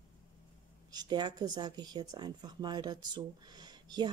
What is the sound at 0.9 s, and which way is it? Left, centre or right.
A woman's voice, centre.